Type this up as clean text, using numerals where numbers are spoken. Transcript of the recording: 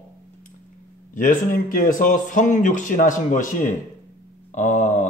예수님께서 성육신하신 것이